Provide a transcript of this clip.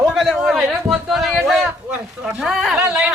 બોલતો નહીં એટલે. અલા, લઈને.